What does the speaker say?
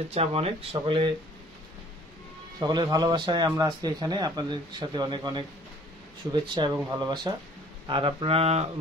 চাপ অনেক, সকলের ভালোবাসায় আমরা আজকে এখানে আপনাদের সাথে অনেক অনেক শুভেচ্ছা এবং ভালোবাসা। আর আপনারা